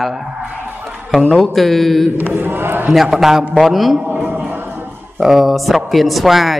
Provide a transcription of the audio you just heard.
ក្នុងនោះគឺអ្នកផ្ដើមបុណ្យស្រុកគៀនស្វាយ។